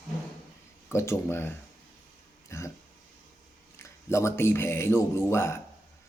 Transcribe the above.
ก็จงมานะฮะ เรามาตีแผ่ให้โลกรู้ว่า